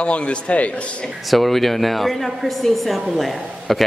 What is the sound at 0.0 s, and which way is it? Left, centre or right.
Speech, left.